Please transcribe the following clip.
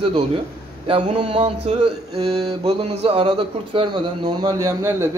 De oluyor. Yani bunun mantığı balığınızı arada kurt vermeden normal yemlerle.